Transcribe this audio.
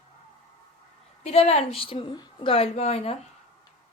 1'e vermiştim galiba, aynen.